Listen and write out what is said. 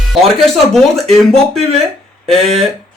Arkadaşlar, bu arada Mbappe ve